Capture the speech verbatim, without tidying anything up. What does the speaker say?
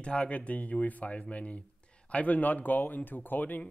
Target the U E five menu. I will not go into coding.